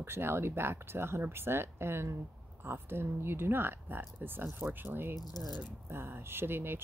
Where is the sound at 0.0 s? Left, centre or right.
Right.